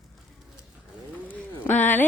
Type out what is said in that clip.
มาแล